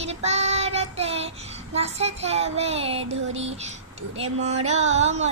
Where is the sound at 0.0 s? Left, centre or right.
Centre.